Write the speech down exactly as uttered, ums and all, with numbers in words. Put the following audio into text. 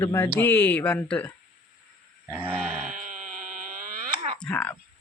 മതി പറഞ്ഞിട്ട്. ആ.